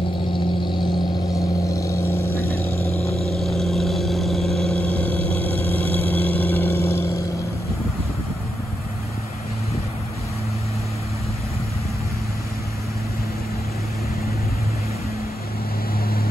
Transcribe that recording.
(no speech)